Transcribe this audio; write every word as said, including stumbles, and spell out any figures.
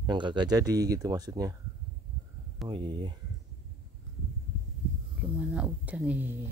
Yang kagak jadi gitu maksudnya. Oh iya. Gimana hujan nih?